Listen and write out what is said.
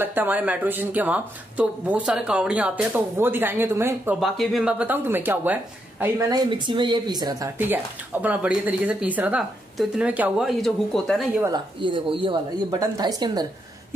लगता है हमारे मेट्रो स्टेशन के वहाँ, तो बहुत सारे कावड़ियाँ आते हैं, तो वो दिखाएंगे तुम्हें। और बाकी भी मैं बताऊं तुम्हें क्या हुआ है। अभी मैंने ये मिक्सी में ये पीस रहा था, ठीक है, अपना बढ़िया तरीके से पीस रहा था, तो इतने में क्या हुआ, ये जो हुक होता है ना, ये वाला, ये देखो, ये वाला, ये बटन था इसके अंदर,